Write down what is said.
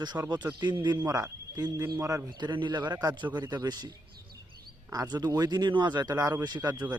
সর্বোচ্চ 3 দিন মরার, 3 দিন মরার ভিতরে নিলে পরে কার্যকারিতা বেশি। আর যদি ওই দিনই নেওয়া যায় তাহলে আরও বেশি কার্যকারী।